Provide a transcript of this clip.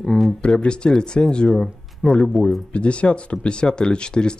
приобрести лицензию, ну, любую, 50, 150 или 400.